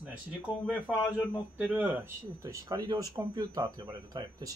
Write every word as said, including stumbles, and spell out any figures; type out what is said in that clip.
ね、シリコンウェファー上に乗ってる、えっと、光量子コンピューターと呼ばれるタイプで。